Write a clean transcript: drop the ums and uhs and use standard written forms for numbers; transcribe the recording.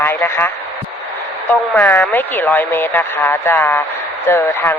ายนะคะ ตรงมาไม่กี่ร้อยเมตรนะคะ จะเจอทาง